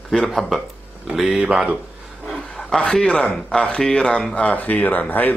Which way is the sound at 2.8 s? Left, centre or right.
Centre.